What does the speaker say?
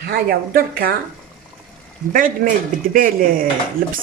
هيا ودركا من بعد ما يدبال.